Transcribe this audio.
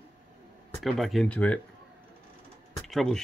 Go back into it, troubleshoot.